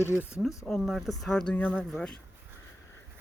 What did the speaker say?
Görüyorsunuz. Onlarda sardunyalar var.